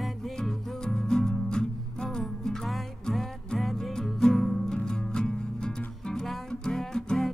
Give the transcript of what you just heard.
Lilou. Oh, kleine Lilou. Kleine.